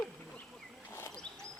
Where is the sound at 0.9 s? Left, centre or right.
Left.